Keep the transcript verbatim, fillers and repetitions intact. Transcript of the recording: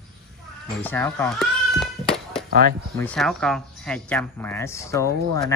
mười sáu con. Rồi mười sáu con hai trăm, mã số năm.